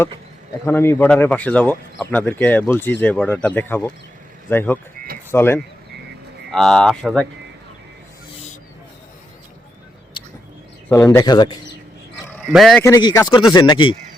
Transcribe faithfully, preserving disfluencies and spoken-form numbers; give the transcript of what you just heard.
এখন আমি বর্ডারের পাশে যাব, আপনাদেরকে বলছি যে বর্ডারটা দেখাবো। যাই হোক, চলেন আসা যাক, চলেন দেখা যাক। ভাইয়া, এখানে কি কাজ করতেছেন নাকি?